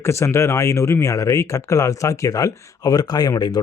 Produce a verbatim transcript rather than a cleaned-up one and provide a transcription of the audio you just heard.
சென்ற நாயின் உரிமையாளரை கற்களால் தாக்கியதால் அவர் காயமடைந்துள்ளார்.